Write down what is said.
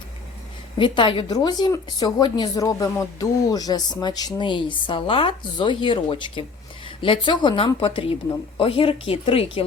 Вітаю, друзі! Сьогодні зробимо дуже смачний салат з огірочків. Для цього нам потрібно огірки 3